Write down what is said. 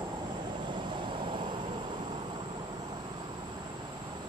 (no speech)